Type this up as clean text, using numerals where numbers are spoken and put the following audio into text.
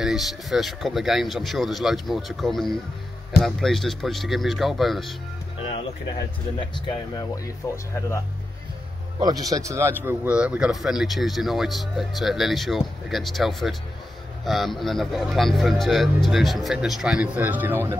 In his first couple of games, I'm sure there's loads more to come, and I'm pleased as punch to give him his goal bonus. And now looking ahead to the next game, what are your thoughts ahead of that? Well, I've just said to the lads, we've got a friendly Tuesday night at Lilleshall against Telford, and then I've got a plan for them to do some fitness training Thursday night and a